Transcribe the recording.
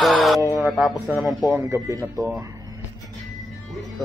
So, natapos na naman po ang gabi na to.